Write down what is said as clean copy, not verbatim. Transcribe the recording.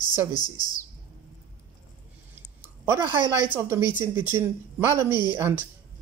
Services. Other highlights of the meeting between Malami and